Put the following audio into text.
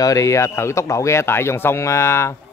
Giờ thì thử tốc độ ghe tại dòng sông.